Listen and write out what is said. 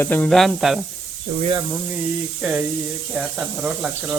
તમે જાણતા તો એ મમ્મી કે અત્યારમાં રોટલા જ કરવા.